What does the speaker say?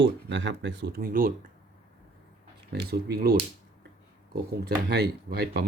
ดนะครับ ในสูตรวิ่งรูด ในสูตรวิ่งรูด ก็คงจะให้ไว้ประ